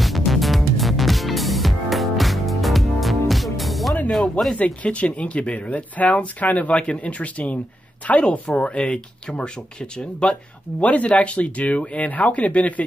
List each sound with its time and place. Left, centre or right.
0.0 s music: centre
4.1 s speech: centre
4.6 s speech: left